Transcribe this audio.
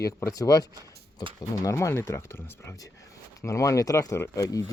Як працювати. Тобто, ну, нормальний трактор насправді. Нормальний трактор і.